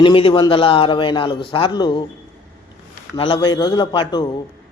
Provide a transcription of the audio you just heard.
864 సార్లు 40 రోజుల పాటు.